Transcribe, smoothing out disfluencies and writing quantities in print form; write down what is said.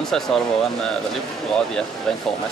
Sett så har det vært en veldig bra diett rent formmessig.